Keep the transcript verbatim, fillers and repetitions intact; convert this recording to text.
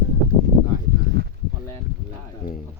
ใต้ใต้ ฮอลแลนด์ใต้ อืม